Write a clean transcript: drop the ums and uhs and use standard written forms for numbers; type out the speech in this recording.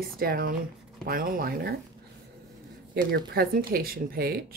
Down vinyl liner. You have your presentation page.